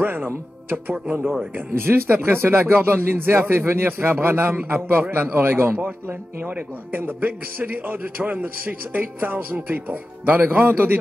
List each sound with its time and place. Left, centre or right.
0.0 s speech: right
1.7 s speech: right